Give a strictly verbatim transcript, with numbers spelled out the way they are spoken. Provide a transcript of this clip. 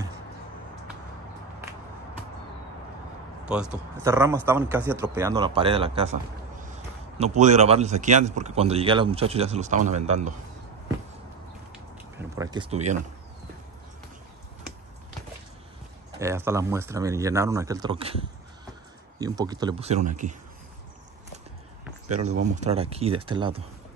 Todo esto. Estas ramas estaban casi atropellando la pared de la casa. No pude grabarles aquí antes porque cuando llegué a los muchachos ya se lo estaban aventando. Pero por aquí estuvieron. Eh, hasta la muestra, miren, llenaron aquel troque. Y un poquito le pusieron aquí. Pero les voy a mostrar aquí de este lado.